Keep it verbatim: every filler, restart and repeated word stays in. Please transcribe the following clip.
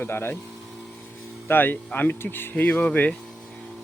দাঁড়ায়। তাই আমি ঠিক সেইভাবে।